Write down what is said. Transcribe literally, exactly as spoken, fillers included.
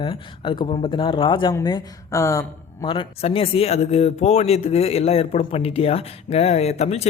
அதுக்கப்புறம் பார்த்தீங்கன்னா ராஜாங்குமே மர சன்னியாசி அதுக்கு போக வேண்டியதுக்கு எல்லா ஏற்பாடும் பண்ணிட்டியா? இங்கே தமிழ்.